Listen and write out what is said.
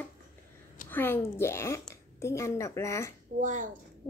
Hoang dã, tiếng Anh đọc là Wild.